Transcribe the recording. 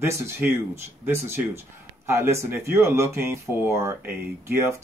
This is huge. This is huge. Hi, listen, if you're looking for a gift